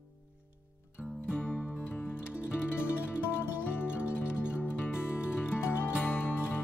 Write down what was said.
(no speech)